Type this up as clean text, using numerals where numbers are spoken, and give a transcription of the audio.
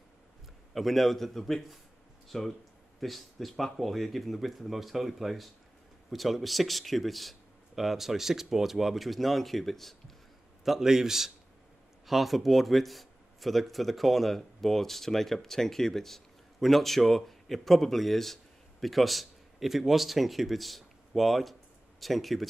And we know that the width, so this back wall here, given the width of the most holy place, we're told it was 6 cubits, sorry, 6 boards wide, which was 9 cubits. That leaves half a board width for the corner boards to make up 10 cubits. We're not sure. It probably is, because if it was 10 cubits wide, 10 cubits